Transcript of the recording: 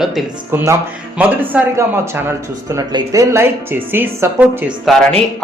తెలుసుకుందాం. మొదటిసారిగా మా ఛానల్ చూస్తున్నట్లయితే లైక్ చేసి సపోర్ట్ చేస్తారని.